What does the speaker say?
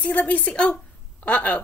Let me see. Oh, uh-oh.